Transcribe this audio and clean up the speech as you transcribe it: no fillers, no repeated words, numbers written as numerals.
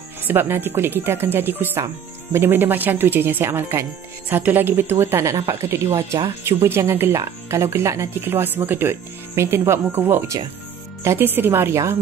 Sebab nanti kulit kita akan jadi kusam. Benda-benda macam tu je yang saya amalkan. Satu lagi betul, tak nak nampak kedut di wajah, cuba jangan gelak. Kalau gelak nanti keluar semua kedut. Maintain buat muka walk je. Datin Seri Maria.